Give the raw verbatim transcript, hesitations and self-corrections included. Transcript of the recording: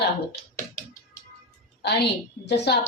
आहोत. आणि जसं.